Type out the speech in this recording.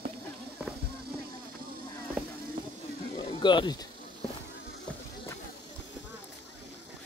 Got it.